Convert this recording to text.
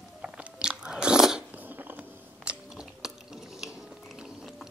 (no speech)